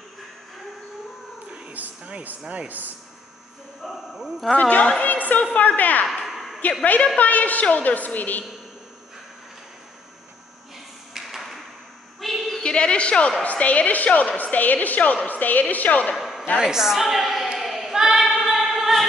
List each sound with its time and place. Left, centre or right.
1.8 s a sound: right
2.5 s speech: right
3.8 s speech: centre
4.6 s a woman's voice: left
6.0 s a sound: centre
6.8 s a woman's voice: left
11.2 s tap: centre
12.2 s a sound: centre
12.6 s a woman's voice: left
16.2 s a sound: centre
16.6 s a woman's voice: centre
17.6 s choir: centre
17.9 s choir: centre